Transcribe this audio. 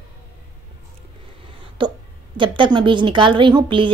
तो जब तक मैं बीज निकाल रही हूँ, प्लीज़।